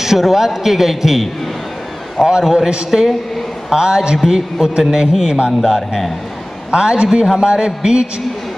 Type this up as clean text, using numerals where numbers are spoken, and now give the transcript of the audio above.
शुरुआत की गई थी और वो रिश्ते आज भी उतने ही ईमानदार हैं। आज भी हमारे बीच।